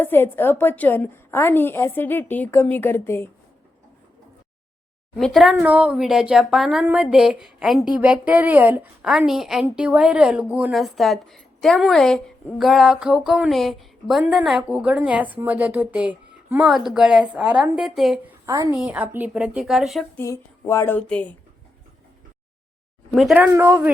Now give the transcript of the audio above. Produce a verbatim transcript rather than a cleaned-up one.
तसेच अपचन आणि ॲसिडिटी कमी करते. मित्रांनो, विड्याच्या पानांमध्ये अँटीबॅक्टेरियल आणि अँटीव्हायरल गुण असतात, त्यामुळे गळा खवखवणे, बंद नाक उघडण्यास मदत होते. मध गळ्यास आराम देते आणि आपली प्रतिकारशक्ती वाढवते. मित्रांनो.